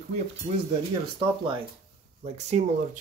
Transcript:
Equipped with the rear stoplight, like similar